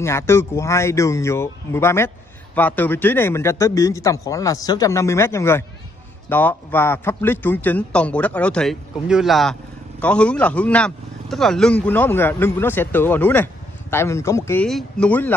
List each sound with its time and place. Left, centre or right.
0.0 s a man's voice: centre